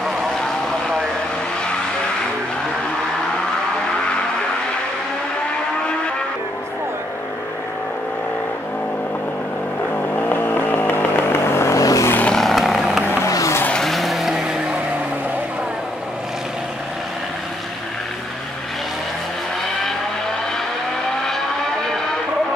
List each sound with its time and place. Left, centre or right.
0.0 s vehicle: centre
10.1 s vehicle: left
12.3 s vehicle: centre
13.2 s vehicle: left
13.7 s vehicle: centre